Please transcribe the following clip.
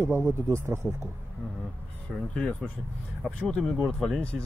Вам выдадут страховку. Угу. Все интересно очень. А почему ты именно город Валенсия?